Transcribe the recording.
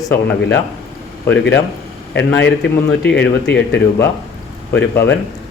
സ്വർണ്ണവില 1 ഗ്രാം 8378 രൂപ, ഒരു പവൻ.